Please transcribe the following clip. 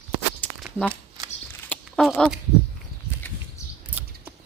มา โอ้โอ้